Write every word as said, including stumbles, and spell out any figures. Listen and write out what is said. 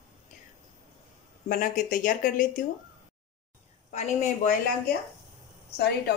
बना के तैयार कर लेती हूँ। पानी में बॉयल आ गया, सारे।